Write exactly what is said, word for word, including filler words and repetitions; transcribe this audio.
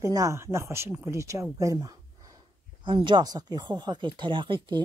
نا نخوشن كليچا وگرمه. انجاسكي خوخكي تراقيكي.